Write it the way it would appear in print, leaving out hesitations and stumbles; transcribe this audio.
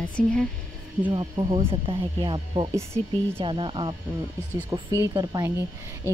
Blessing है जो आपको हो सकता है कि आपको इससे भी ज़्यादा आप इस चीज़ को फील कर पाएंगे।